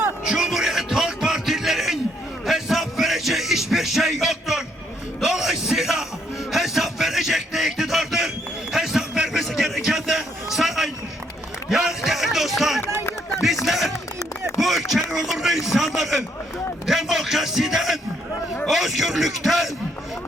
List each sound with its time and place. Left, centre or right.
0.3 s music: centre
5.2 s a sound: centre
11.7 s music: centre
13.7 s run: centre
14.6 s chop: centre
15.1 s a sound: centre